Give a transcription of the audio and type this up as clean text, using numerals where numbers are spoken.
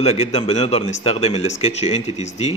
جدا بنقدر نستخدم ال sketch entities دي.